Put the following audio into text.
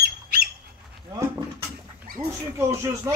А? Душенька уже знает.